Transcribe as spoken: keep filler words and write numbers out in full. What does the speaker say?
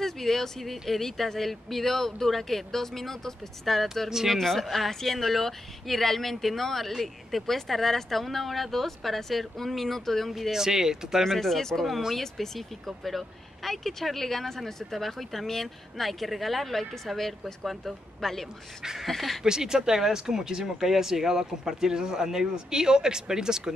Videos y editas, el video dura que dos minutos, pues te tardas dos minutos Sí, ¿no? haciéndolo y realmente no, te puedes tardar hasta una hora, dos para hacer un minuto de un video. Sí, totalmente de O sea, sí es como muy acuerdo en eso. Específico, pero hay que echarle ganas a nuestro trabajo y también no hay que regalarlo, hay que saber pues cuánto valemos. Pues Itza, te agradezco muchísimo que hayas llegado a compartir esas anécdotas y o experiencias con